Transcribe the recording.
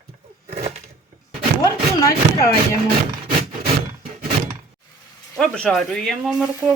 Моркву натираємо. Обжарюємо морковку.